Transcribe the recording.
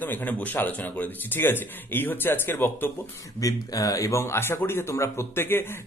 এখানে বসে আলোচনা করে দিচ্ছি, ঠিক আছে? এই হচ্ছে আজকের বক্তব্য এবং আশা করি যে তোমরা প্রত্যেকে